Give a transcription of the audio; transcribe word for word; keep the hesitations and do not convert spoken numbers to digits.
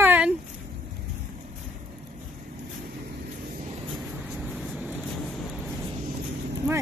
On. Come on.